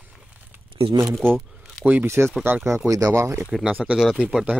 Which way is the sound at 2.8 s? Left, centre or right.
Right.